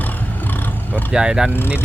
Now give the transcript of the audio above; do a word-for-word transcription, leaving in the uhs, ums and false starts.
รถใหญ่ดันนิด